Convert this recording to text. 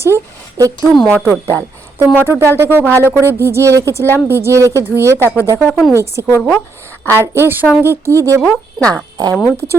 একটু মটর ডাল। তো মটর ডালটাকেও ভালো করে ভিজিয়ে রেখেছিলাম, ভিজিয়ে রেখে ধুয়ে তারপর দেখো এখন মিক্সি করব। আর এর সঙ্গে কি দেব না এমন কিছু।